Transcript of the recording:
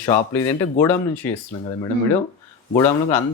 షాప్లో ఇదంటే గోడాం నుంచి చేస్తున్నాం కదా మేడం. మీరు గోడాంలో.